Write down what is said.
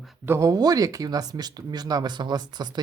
договорі, який у нас між нами.